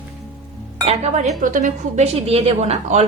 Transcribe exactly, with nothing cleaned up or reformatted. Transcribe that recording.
একেবারে প্রথমে খুব বেশি দিয়ে দেব না, অল্প।